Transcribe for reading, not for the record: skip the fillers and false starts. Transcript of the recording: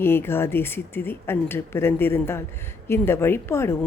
ஏகாதசி திதி அன்று பிறந்திருந்தால் இந்த வழிபாடு.